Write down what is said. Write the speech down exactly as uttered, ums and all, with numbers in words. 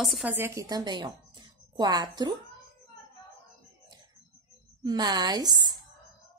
Posso fazer aqui também, ó, quatro mais